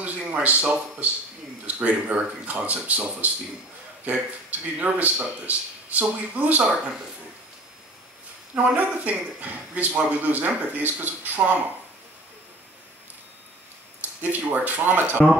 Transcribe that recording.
Losing my self-esteem, this great American concept, self-esteem, okay, to be nervous about this. So we lose our empathy. Now, another thing, reason why we lose empathy is because of trauma. If you are traumatized,